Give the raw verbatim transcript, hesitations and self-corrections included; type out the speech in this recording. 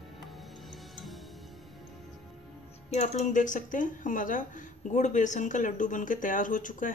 ये आप लोग देख सकते हैं हमारा गुड़ बेसन का लड्डू बनके तैयार हो चुका है।